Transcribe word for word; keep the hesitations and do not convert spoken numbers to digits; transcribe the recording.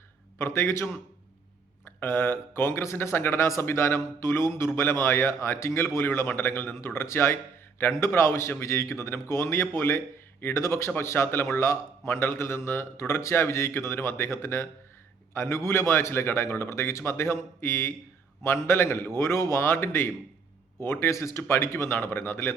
പ്രത്യേകിച്ചും കോൺഗ്രസിന്റെ സംഘടനാ സംവിധാനം തുലവും ദുർബലമായ ആറ്റിങ്ങൽ പോലെയുള്ള മണ്ഡലങ്ങളിൽ നിന്ന് തുടർച്ചയായി രണ്ട് പ്രാവശ്യം വിജയിക്കുന്നതിനും കോന്നിയെ പോലെ ഇടതുപക്ഷ പശ്ചാത്തലമുള്ള മണ്ഡലത്തിൽ നിന്ന് തുടർച്ചയായി വിജയിക്കുന്നതിനും അദ്ദേഹത്തിന് അനുകൂലമായ ചില ഘടകങ്ങളുണ്ട്. പ്രത്യേകിച്ചും അദ്ദേഹം ഈ മണ്ഡലങ്ങളിൽ ഓരോ വാർഡിന്റെയും വോട്ടേഴ്സ് ലിസ്റ്റ് പഠിക്കുമെന്നാണ് പറയുന്നത്. അതിൽ.